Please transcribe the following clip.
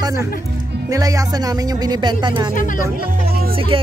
Nilayasan namin yung binibenta namin doon. Sige.